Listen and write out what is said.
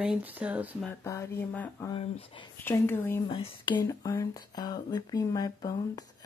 Brain cells, my body, and my arms, strangling my skin, arms out, lifting my bones.